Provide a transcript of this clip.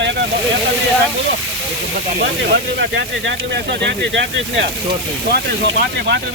31, 32, 32, 33, 33, 133, 33 ને 34, 35, 35.